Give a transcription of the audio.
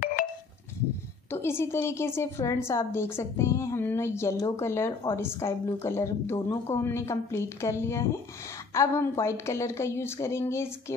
तो इसी तरीके से फ्रेंड्स आप देख सकते हैं हमने येलो कलर और sky blue colour दोनों को हमने कंप्लीट कर लिया है। अब हम वाइट कलर का यूज़ करेंगे इसके।